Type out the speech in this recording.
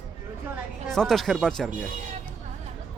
Są też herbaciarnie.